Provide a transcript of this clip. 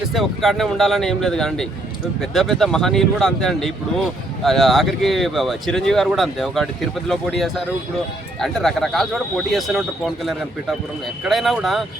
చేస్తే ఒక్క కాడనే ఉండాలని ఏం లేదు కదండి. పెద్ద పెద్ద మహనీయులు కూడా అంతే అండి. ఇప్పుడు ఆఖరికి చిరంజీవి గారు కూడా అంతే, ఒకటి తిరుపతిలో పోటీ చేశారు. ఇప్పుడు అంటే రకరకాల చోట పోటీ చేస్తూనే ఉంటారు. పవన్ కళ్యాణ్ గారు పిఠాపురంలో ఎక్కడైనా కూడా.